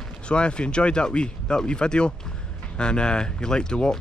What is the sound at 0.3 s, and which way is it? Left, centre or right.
Speech, left.